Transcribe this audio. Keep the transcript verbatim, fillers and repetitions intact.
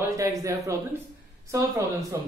All tags, they have problems. Solve problems from.